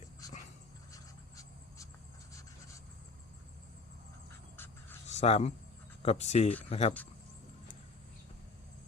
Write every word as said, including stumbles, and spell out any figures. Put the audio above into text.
สามกับสี่นะครับ